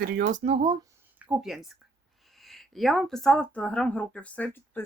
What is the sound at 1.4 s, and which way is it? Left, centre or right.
Speech, centre.